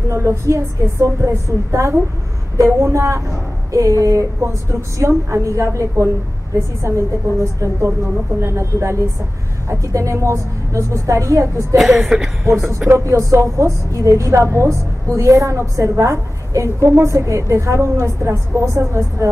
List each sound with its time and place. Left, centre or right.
0.1 s a woman's voice: right
11.7 s speech: centre
13.0 s a woman's voice: right